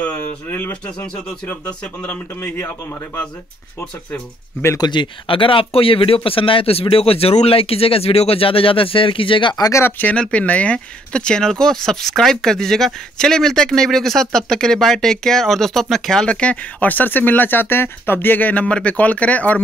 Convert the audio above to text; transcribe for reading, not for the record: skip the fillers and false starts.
Railway station से तो सिर्फ 10 से 15 मिनट में ही आप हमारे पास पहुंच सकते हो। बिल्कुल जी, अगर आपको ये वीडियो पसंद आए तो इस वीडियो को ज़रूर लाइक कीजिएगा, इस वीडियो को ज़्यादा से ज़्यादा शेयर कीजिएगा। अगर आप चैनल पे नए हैं तो चैनल को सब्सक्राइब कर दीजिएगा। चलिए मिलते हैं एक नई वीडियो के साथ, तब तक के लिए bye, take care. और दोस्तों अपना ख्याल रखें, और सर से मिलना चाहते हैं तो आप दिए गए नंबर पर कॉल करें और।